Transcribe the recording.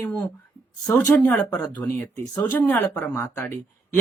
ನೀವು ಸೌಜನ್ಯಾಳ ಪರ ಧ್ವನಿ ಎತ್ತಿ, ಸೌಜನ್ಯಾಳ ಪರ ಮಾತಾಡಿ.